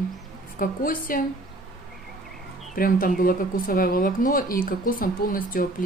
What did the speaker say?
В кокосе. Прям там было кокосовое волокно и кокосом полностью.